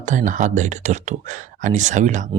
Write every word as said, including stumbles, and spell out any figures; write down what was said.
आता आहे ना हा धैर्य धरतो आणि सावीला.